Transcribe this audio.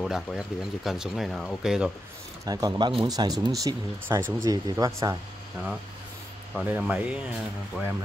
Đồ đạc của em thì em chỉ cần súng này là ok rồi. Đấy, còn các bác muốn xài súng xịn, xài súng gì thì các bác xài. Đó. Còn đây là máy của em.